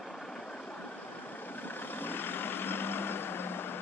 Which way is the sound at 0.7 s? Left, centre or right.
Left.